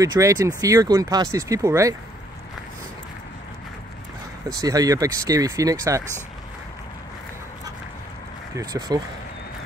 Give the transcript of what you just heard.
Dread and fear going past these people, right? Let's see how your big scary phoenix acts. Beautiful.